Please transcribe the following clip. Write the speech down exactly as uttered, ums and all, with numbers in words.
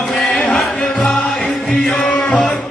में हट।